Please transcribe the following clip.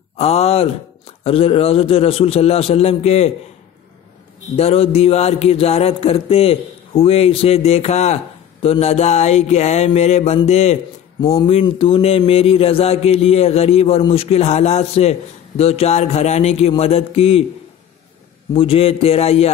और रोज़त रसूल सल्लल्लाहु अलैहि वसल्लम के दरो दीवार की ज़ियारत करते हुए इसे देखा तो नदा आई कि ऐ मेरे बंदे मोमिन, तूने मेरी रज़ा के लिए गरीब और मुश्किल हालात से दो चार घराने की मदद की, मुझे तेरा ये।